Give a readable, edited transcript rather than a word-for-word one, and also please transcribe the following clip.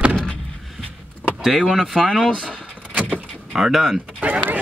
Day one of finals are done.